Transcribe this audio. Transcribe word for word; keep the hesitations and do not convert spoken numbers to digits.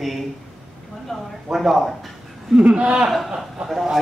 One dollar. One dollar. I don't, I